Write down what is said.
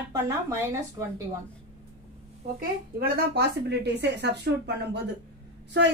பண்ணால் -21. ஓகே, இவ்வளோதான் பாசிபிலிட்டிஸே சப்ஸ்டியூட் பண்ணும்போது. ஸோ.